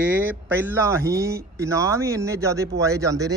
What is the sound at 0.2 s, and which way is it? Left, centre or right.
Speech, centre.